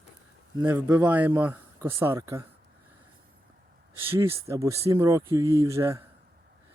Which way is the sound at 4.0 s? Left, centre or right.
Centre.